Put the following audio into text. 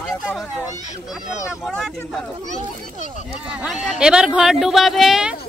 এবার ঘর ডুবাবে।